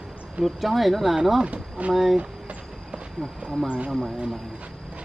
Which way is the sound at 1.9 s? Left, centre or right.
Centre.